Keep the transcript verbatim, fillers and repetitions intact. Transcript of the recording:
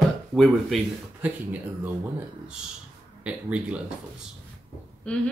Where we've been picking the winners at regular intervals. Mm-hmm.